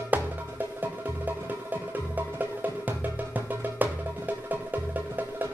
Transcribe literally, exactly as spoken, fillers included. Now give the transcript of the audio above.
(no speech)